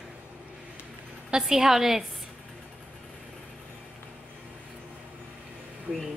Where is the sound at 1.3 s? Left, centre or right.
Centre.